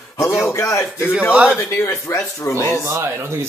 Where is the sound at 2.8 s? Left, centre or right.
Right.